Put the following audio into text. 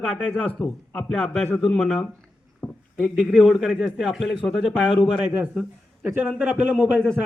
गाठायचा असतो आपल्या अभ्यासातून म्हणा, एक डिग्री होल्ड करायची असते आपल्याला, एक स्वतःच्या पायावर उभं राहायचं असतं. त्याच्यानंतर आपल्याला मोबाईलचा.